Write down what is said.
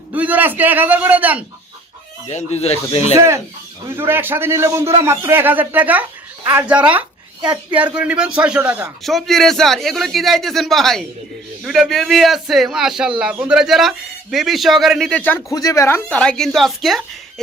দুই জোড়া আজকে 1000 করে দেন। দেন দুই জোড়া একসাথে নিলে। বুঝছেন? দুই জোড়া একসাথে নিলে বন্ধুরা মাত্র 1000 টাকা, আর যারা এক পেয়ার করে নেবেন 600 টাকা। সবজি রেসার এগুলো কি যাইতেছেন ভাই? দুইটা বেবি আছে মাশাল্লাহ। বন্ধুরা যারা বেবি সহকারে নিতে চান, খুঁজে বেড়ান, তারা কিন্তু আজকে।